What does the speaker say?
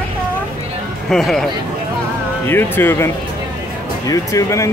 YouTubing. YouTubing and